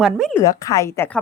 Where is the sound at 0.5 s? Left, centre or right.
Centre.